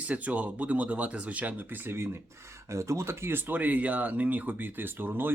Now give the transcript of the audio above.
Після цього будемо давати, звичайно, після війни. Тому такі історії я не міг обійти стороною.